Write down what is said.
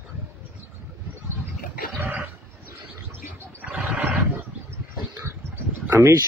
Amici.